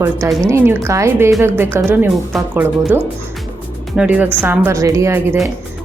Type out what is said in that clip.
ಕೊಳ್ತಾ ಇದ್ದೀನಿ. ನೀವು ಕಾಯಿ ಬೇಯುವಾಗ ಬೇಕಾದರೂ ನೀವು ಉಪ್ಪು ಹಾಕ್ಕೊಳ್ಬೋದು. ನೋಡಿ, ಇವಾಗ ಸಾಂಬಾರು ರೆಡಿಯಾಗಿದೆ.